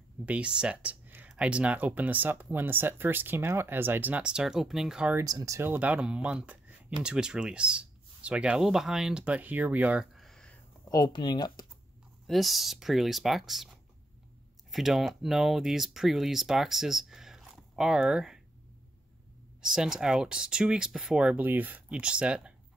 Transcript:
base set. I did not open this up when the set first came out, as I did not start opening cards until about a month into its release. So I got a little behind, but here we are opening up this pre-release box. If you don't know, these pre-release boxes are sent out 2 weeks before, I believe, each set.